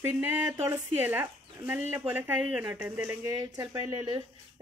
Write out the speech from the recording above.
പിന്നെ തുളസി ഇല നല്ല പോലെ കഴുകണം കേട്ടോ. എന്തെല്ലെങ്കിൽ ചിലപ്പോൾ അതിൽ.